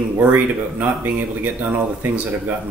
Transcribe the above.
Worried about not being able to get done all the things that I've got in